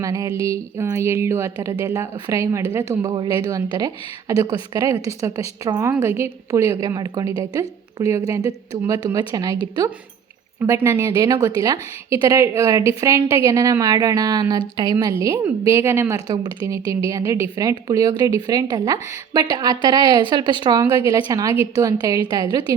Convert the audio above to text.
ಮನೆಯಲ್ಲಿ ಎಳ್ಳು ಆ ಥರದ್ದೆಲ್ಲ ಫ್ರೈ ಮಾಡಿದ್ರೆ ತುಂಬ ಒಳ್ಳೆಯದು ಅಂತಾರೆ. ಅದಕ್ಕೋಸ್ಕರ ಇವತ್ತು ಸ್ವಲ್ಪ ಸ್ಟ್ರಾಂಗಾಗಿ ಪುಳಿಯೋಗರೆ ಮಾಡ್ಕೊಂಡಿದ್ದಾಯಿತು. ಪುಳಿಯೋಗರೆ ಅಂತೂ ತುಂಬ ತುಂಬ ಚೆನ್ನಾಗಿತ್ತು. ಬಟ್ ನಾನು ಅದೇನೋ ಗೊತ್ತಿಲ್ಲ, ಈ ಥರ ಡಿಫ್ರೆಂಟಾಗಿ ಏನಾನ ಮಾಡೋಣ ಅನ್ನೋ ಟೈಮಲ್ಲಿ ಬೇಗನೆ ಮರ್ತೋಗ್ಬಿಡ್ತೀನಿ ತಿಂಡಿ. ಅಂದರೆ ಡಿಫ್ರೆಂಟ್ ಪುಳಿಯೋಗರೆ ಡಿಫ್ರೆಂಟ್ ಅಲ್ಲ, ಬಟ್ ಆ ಥರ ಸ್ವಲ್ಪ ಸ್ಟ್ರಾಂಗಾಗೆಲ್ಲ ಚೆನ್ನಾಗಿತ್ತು ಅಂತ ಹೇಳ್ತಾಯಿದ್ರು.